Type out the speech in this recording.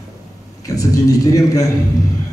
Константин Дегтяренко.